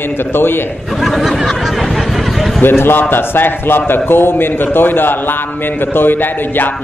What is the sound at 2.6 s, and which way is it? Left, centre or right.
A man's voice, left.